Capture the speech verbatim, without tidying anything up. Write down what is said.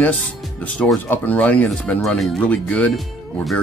The store's up and running, and it's been running really good. We're very